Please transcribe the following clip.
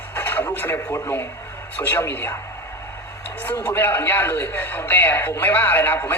กับรูปฉันไปโพสต์ลงโซเชียลมีเดีย ซึ่งคุณไม่รับอนุญาตเลย แต่ผมไม่ว่าอะไรนะผมไม่